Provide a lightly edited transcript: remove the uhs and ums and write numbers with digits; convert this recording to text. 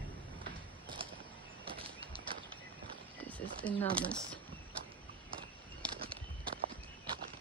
This is enormous.